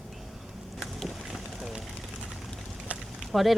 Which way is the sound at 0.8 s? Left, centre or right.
Centre.